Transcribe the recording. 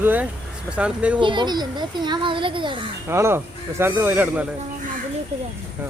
ശ്മശാനത്തിലേക്ക് പോകുമ്പോൾ എന്താ വെച്ചാൽ ഞാൻ മതിലൊക്കെ ചേർന്നു. ആണോ? ശ്മശാനത്തിന് മതിലാടുന്നല്ലേ? മതിലൊക്കെ ചേർന്നു.